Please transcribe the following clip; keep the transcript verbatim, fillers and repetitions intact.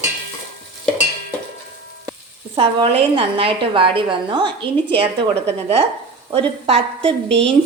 സവോളയും നന്നായിട്ട് വാടി വന്നു. ഇനി ചേർത്ത് കൊടുക്കുന്നത് ഒരു പത്ത് ബീൻസ്.